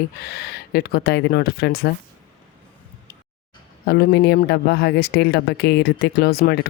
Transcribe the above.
ಇಟ್ಕೋತಾ ಇದ್ದೀನಿ ನೋಡಿರಿ friends. Aluminium ಡಬ್ಬ ಹಾಗೆ ಸ್ಟೀಲ್ ಡಬ್ಬಕ್ಕೆ ಈ ರೀತಿ ಕ್ಲೋಸ್ ಮಾಡಿ.